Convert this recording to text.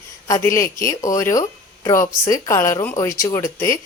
അതിലേക്ക് ഓരോ ഡ്രോപ്സ് കളറും ഒഴിച്ചു കൊടുത്ത്.